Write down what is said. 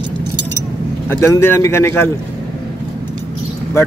At ganun din ang mechanical.